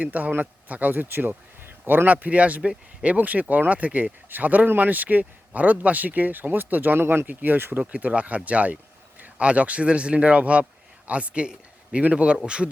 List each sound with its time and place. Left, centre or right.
0.0 s speech: right
7.8 s speech: right